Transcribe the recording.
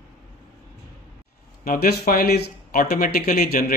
Now this file is automatically generated.